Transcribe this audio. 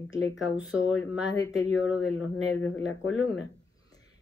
Le causó más deterioro de los nervios de la columna.